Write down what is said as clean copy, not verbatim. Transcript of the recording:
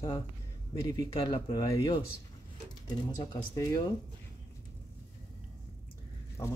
A verificar la prueba de diodos. Tenemos acá este diodo. Vamos.